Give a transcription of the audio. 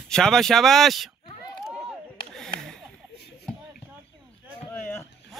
शाबाश शाबाश।